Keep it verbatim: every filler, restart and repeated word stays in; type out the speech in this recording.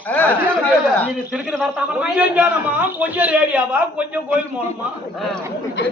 நீ திருக்கிற வரத்தாம கொஞ்சம் ஜனமா, கொஞ்சம் ரேடியாவா, கொஞ்சம் கோயில் மூலமா.